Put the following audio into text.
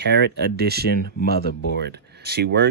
Carrot Edition motherboard. She works.